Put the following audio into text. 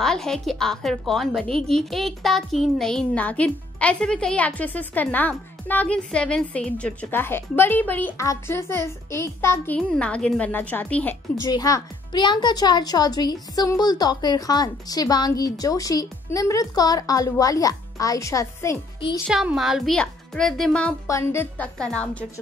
है कि आखिर कौन बनेगी एकता की नई नागिन। ऐसे भी कई एक्ट्रेसेस का नाम नागिन 7 से जुड़ चुका है। बड़ी बड़ी एक्ट्रेसेस एकता की नागिन बनना चाहती हैं। जी हाँ, प्रियंका चाहर चौधरी, सुम्बुल तौकीर खान, शिवांगी जोशी, निमृत कौर आलूवालिया, आयशा सिंह, ईशा मालविया, रिद्धिमा पंडित तक का नाम जुड़ चुका।